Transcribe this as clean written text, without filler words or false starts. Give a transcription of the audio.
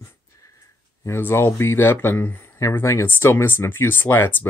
It was all beat up and everything. It's still missing a few slats,